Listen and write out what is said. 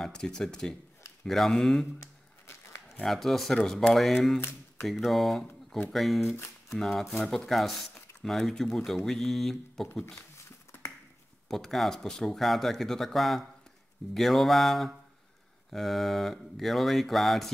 33 gramů. Já to zase rozbalím. Ty, kdo koukají na tenhle podcast na YouTube, to uvidí. Pokud podcast posloucháte, tak je to taková gelový kvářík.